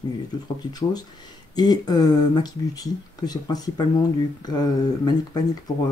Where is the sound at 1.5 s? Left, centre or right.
Centre.